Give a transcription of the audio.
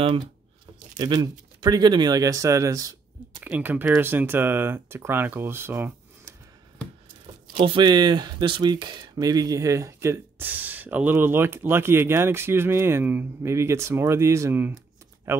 They've been pretty good to me, like I said, as in comparison to Chronicles. So hopefully this week maybe get a little lucky again, excuse me, and maybe get some more of these and have